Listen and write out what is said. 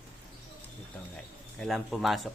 Ito guys. Kailangan pumasok.